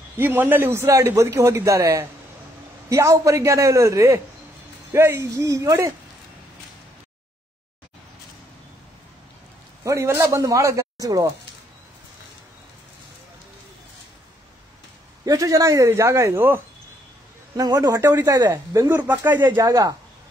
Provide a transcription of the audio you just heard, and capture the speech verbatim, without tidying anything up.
ಈ ಮಣ್ಣಲ್ಲಿ ಉಸಿರಾಡಿ ಬದುಕಿ ಹೋಗಿದ್ದಾರೆ. ಯಾವ ಪರಿಜ್ಞಾನ ಇಲ್ವಲ್ರಿ? ಏ ಈ ನೋಡಿ ನೋಡಿ ಇವೆಲ್ಲ ಬಂದು ಮಾಡೋ ಕೆಲಸಗಳು. ಎಷ್ಟು ಚೆನ್ನಾಗಿದೆ ರೀ ಜಾಗ ಇದು. ನಂಗೆ ಒಂದು ಹೊಟ್ಟೆ ಹೊಡಿತಾ ಇದೆ. ಬೆಂಗಳೂರು ಪಕ್ಕ ಇದೆ ಜಾಗ.